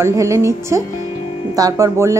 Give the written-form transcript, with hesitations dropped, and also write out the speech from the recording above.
ঢেলে নিচ্ছে। তারপর বললেন।